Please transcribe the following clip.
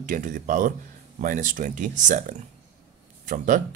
10 to the power minus 27 from the